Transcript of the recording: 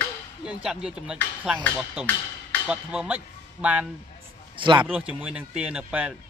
យើងចាប់យកចំណុចខ្លាំងរបស់ទុំគាត់ធ្វើម៉េចបាន ស្លាប់ រស់ជាមួយនឹងទានៅពេល។